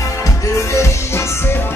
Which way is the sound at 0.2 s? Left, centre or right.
Left.